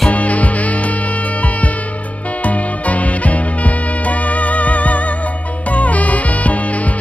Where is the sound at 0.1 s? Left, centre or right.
Left.